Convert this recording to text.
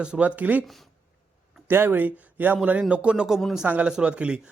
सुरुवात केली. त्यावेळी या मुलांनी नको नको म्हणून सांगायला सुरुवात केली.